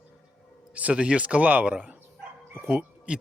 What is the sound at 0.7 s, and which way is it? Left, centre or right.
Speech, right.